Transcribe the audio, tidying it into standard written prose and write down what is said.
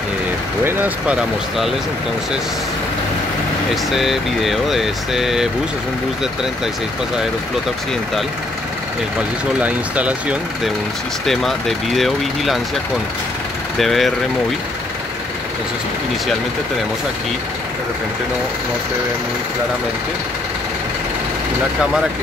Buenas, para mostrarles entonces este video de este bus. Es un bus de 36 pasajeros, flota occidental, el cual se hizo la instalación de un sistema de videovigilancia con DVR móvil. Entonces inicialmente tenemos aquí, de repente no se ve muy claramente, una cámara que